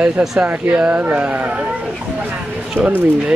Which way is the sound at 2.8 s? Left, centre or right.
Right.